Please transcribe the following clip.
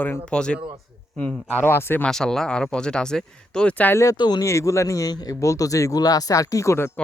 করেন প্রজেক্ট আরও আছে মাশাল্লাহ, আরও প্রজেক্ট আছে। তো চাইলে তো উনি এগুলা নিয়েই বলতো যে এগুলা আছে আর কি করে।